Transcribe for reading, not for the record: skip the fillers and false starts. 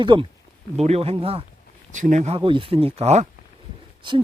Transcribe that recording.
지금 무료 행사 진행하고 있으니까.